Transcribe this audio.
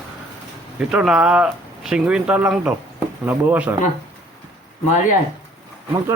Ito na, 50 lang to. Nabawasan. Ah, mahal yan. Magkano?